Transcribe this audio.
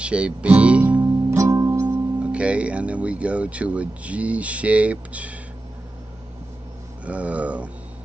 Shape B. Okay, and then we go to a G-shaped.